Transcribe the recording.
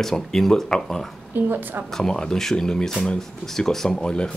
From inwards up. Inwards up. Come on, don't shoot into me. Sometimes still got some oil left.